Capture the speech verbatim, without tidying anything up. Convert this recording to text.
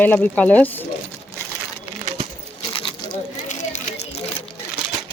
Available colours.